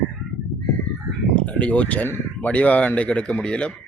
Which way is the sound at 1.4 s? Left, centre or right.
Left.